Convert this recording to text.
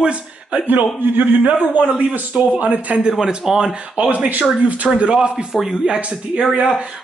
Always, you never want to leave a stove unattended when it's on. Always make sure you've turned it off before you exit the area.